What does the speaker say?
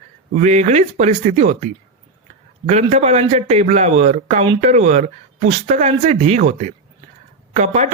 वेगळीच परिस्थिती होती. ग्रंथपालांच्या टेबलावर, काउंटरवर पुस्तकांचे ढीग होते. कपाट.